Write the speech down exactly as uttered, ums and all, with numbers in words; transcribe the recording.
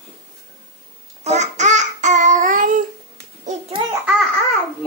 Aan. Itu aan.